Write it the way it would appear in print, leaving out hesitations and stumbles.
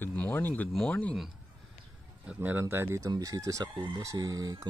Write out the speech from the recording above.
Good morning, good morning. At meron tayo ditong bisita sa kubo, si